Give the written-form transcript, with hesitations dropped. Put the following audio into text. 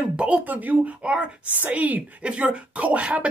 Both of you are saved. If you're cohabitating